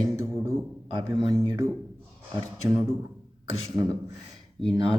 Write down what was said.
సైంధవుడు, అభిమన్యుడు, అర్జునుడు, కృష్ణుడు. ఈ నాలుగు.